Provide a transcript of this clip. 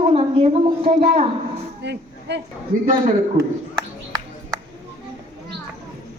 गुलामगिरीतून मुक्त झाला. विद्या शरद कोळी.